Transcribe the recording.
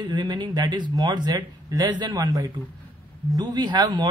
Remaining, that is mod z less than 1 by 2. Do we have mod